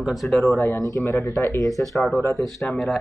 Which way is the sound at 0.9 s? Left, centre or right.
Left.